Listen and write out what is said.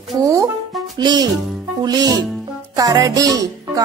பு லி புலி. கரடி.